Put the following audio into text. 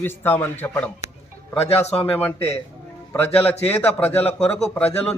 జీవిస్తామని చెప్పడం. ప్రజాస్వామ్యం అంటే ప్రజల చేత, ప్రజల కొరకు, ప్రజలు.